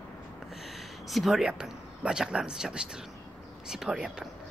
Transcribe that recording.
Spor yapın. Bacaklarınızı çalıştırın. Spor yapın.